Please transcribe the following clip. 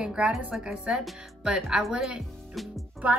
Gratis, like I said, but I wouldn't buy.